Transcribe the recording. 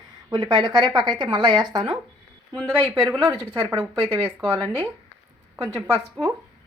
ఉల్లిపాయలు, కరివేపాకు అయితే మళ్ళీ వేస్తాను. ముందుగా ఈ పెరుగులో రుచికి సరిపడా ఉప్పు అయితే వేసుకోవాలండి. కొంచెం పసుపు.